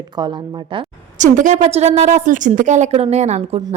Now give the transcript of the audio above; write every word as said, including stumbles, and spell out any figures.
పెట్టుకోవాలన్నమాట. చింతకాయ పచ్చడి అన్నారు, అసలు చింతకాయలు ఎక్కడ ఉన్నాయని అనుకుంటున్నారు.